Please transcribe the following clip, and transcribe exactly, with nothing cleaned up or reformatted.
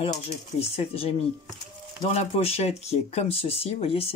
Alors j'ai pris cette, j'ai mis dans la pochette qui est comme ceci, vous voyez, c'est